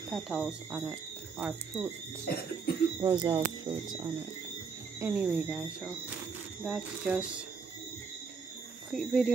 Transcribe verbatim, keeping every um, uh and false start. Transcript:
Petals on it, or fruits, roselle fruits on it. Anyway guys, so that's just quick video.